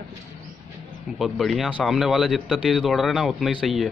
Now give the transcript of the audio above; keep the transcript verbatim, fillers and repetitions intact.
बहुत बढ़िया, सामने वाला जितना तेज़ दौड़ रहा है ना उतना ही सही है।